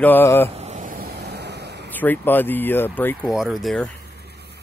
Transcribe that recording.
It's right by the breakwater there.